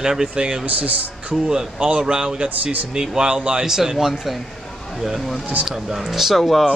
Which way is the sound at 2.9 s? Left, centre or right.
Centre.